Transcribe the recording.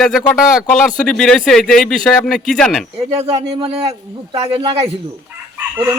যে কটা কলার চুরি বেরোইছে, এই বিষয়ে আপনি কি জানেন? এটা জানি, মানে বুকটা আগে লাগাইছিল। ওটা।